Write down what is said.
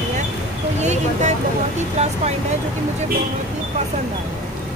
है। तो ये इनका एक बहुत ही प्लस पॉइंट है जो कि मुझे बहुत ही पसंद आया।